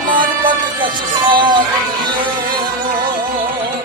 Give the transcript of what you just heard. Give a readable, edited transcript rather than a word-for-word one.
مار پتہٕ گژھِ کھالُن۔